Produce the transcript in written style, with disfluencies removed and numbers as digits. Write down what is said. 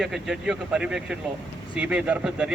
యొక్క జడ్జి యొక్క పర్యవేక్షణలో సిబిఐ దర్యాప్తు.